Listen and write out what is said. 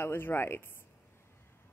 I was right.